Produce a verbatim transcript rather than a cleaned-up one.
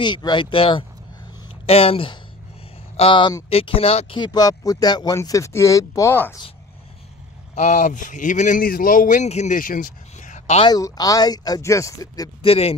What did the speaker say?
Feet right there. And um, it cannot keep up with that one fifty-eight Boss. Uh, even in these low wind conditions, I, I just did a